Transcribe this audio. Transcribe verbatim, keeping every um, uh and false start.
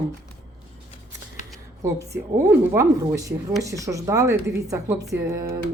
Хлопці, о, ну вам гроші. Гроші, що ждали. Дивіться, хлопці, е,